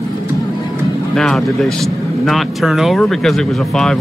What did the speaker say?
Now, did they not turn over because it was a 5